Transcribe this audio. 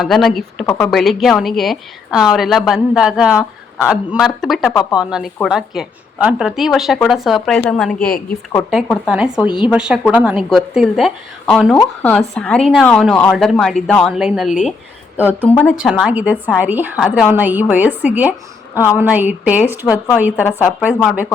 ಮಗನ ಗಿಫ್ಟ್ ಪಾಪ ಬೆಳಿಗ್ಗೆ ಅವನಿಗೆ ಅವರೆಲ್ಲ ಬಂದಾಗ ಅದು ಮರ್ತು ಬಿಟ್ಟ ಪಾಪ ಅವ್ನು ನನಗೆ ಕೊಡೋಕ್ಕೆ. ಅವ್ನು ಪ್ರತಿ ವರ್ಷ ಕೂಡ ಸರ್ಪ್ರೈಸಾಗಿ ನನಗೆ ಗಿಫ್ಟ್ ಕೊಟ್ಟೇ ಕೊಡ್ತಾನೆ. ಸೊ ಈ ವರ್ಷ ಕೂಡ ನನಗೆ ಗೊತ್ತಿಲ್ಲದೆ ಅವನು ಸ್ಯಾರಿನ ಅವನು ಆರ್ಡರ್ ಮಾಡಿದ್ದ ಆನ್ಲೈನಲ್ಲಿ. ತುಂಬಾ ಚೆನ್ನಾಗಿದೆ ಸ್ಯಾರಿ. ಆದರೆ ಅವನ ಈ ವಯಸ್ಸಿಗೆ ಅವನ ಈ ಟೇಸ್ಟ್ ಅಥವಾ ಈ ಥರ ಸರ್ಪ್ರೈಸ್ ಮಾಡಬೇಕು.